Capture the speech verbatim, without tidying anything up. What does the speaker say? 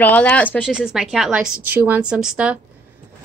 All out, especially since my cat likes to chew on some stuff.